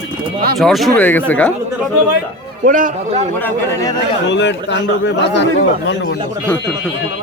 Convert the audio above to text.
ঝড় শুরু হয়ে গেছে গা। তাণ্ডবে বাজার।